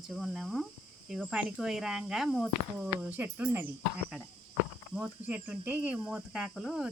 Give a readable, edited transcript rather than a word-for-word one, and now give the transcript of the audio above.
మంచిగా ఉన్నాము. ఇక పనికి పోయి రాగా మోతుకు చెట్టు ఉన్నది అక్కడ. మోతుకు చెట్టు ఉంటే ఈ మోతుకాకులు.